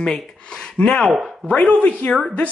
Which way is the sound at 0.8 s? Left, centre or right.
Left.